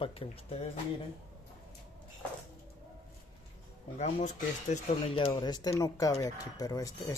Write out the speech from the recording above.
Para que ustedes miren. Pongamos que este destornillador, este no cabe aquí, pero este.